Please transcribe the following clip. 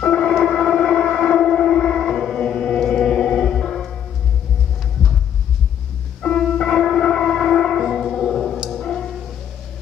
(no speech)